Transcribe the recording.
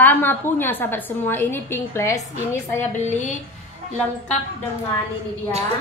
Lama punya sahabat semua ini Pink Flash. Ini saya beli lengkap dengan ini dia.